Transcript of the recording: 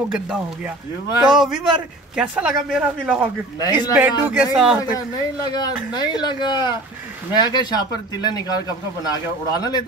वो गंदा हो गया। तो वीवर, कैसा लगा मेरा व्लॉग इस बेडू के साथ? नहीं लगा, नहीं लगा। मैं क्या शापर तिले निकाल कब का बना के उड़ाना लेता।